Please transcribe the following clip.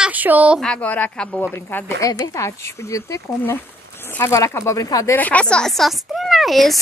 Cachorro. Agora acabou a brincadeira. É verdade, podia ter como, né? Agora acabou a brincadeira. É só se treinar isso.